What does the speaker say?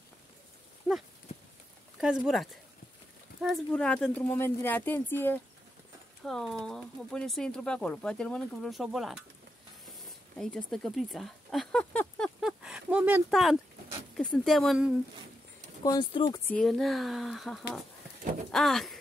Na, că a zburat. A zburat într-un moment de neatenție. Oh, mă pune să intru pe acolo. Poate îl mănâncă vreun șobolan. Aici stă căprița. Momentan, că suntem în construcție. Ah.